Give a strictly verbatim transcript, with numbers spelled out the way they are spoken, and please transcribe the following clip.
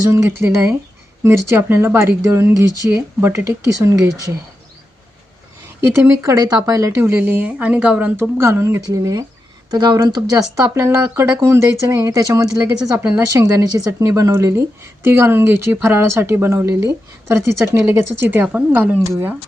भाजून घेतलेला आहे. मिरची आपल्याला बारीक दळून घ्यायची आहे, बटाटे किसून घ्यायचे आहे. इथे मी कढई तापायला ठेवलेली आहे आणि गावरान तूप घालून घेतलेले आहे. तर गावरान तूप जास्त आपल्याला कडक होऊन द्यायचं नाही, त्याच्यामध्ये लगेचच आपल्याला शेंगदाण्याची चटणी बनवलेली ती घालून घ्यायची, फराळासाठी बनवलेली. तर ती चटणी लगेचच इथे आपण घालून घेऊया.